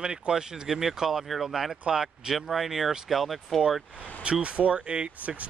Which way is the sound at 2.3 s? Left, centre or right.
Centre.